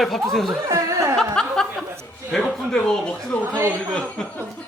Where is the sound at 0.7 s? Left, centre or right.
Right.